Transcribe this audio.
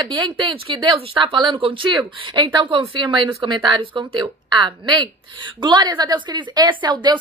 E entende que Deus está falando contigo? Então confirma aí nos comentários com o teu amém. Glórias a Deus, queridos. Esse é o Deus.